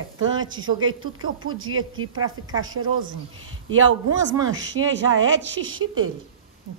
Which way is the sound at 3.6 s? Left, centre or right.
Right.